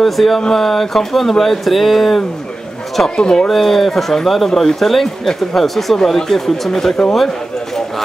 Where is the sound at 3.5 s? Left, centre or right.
Centre.